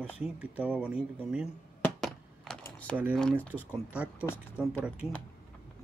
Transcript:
Así, pitaba bonito también. Salieron estos contactos que están por aquí.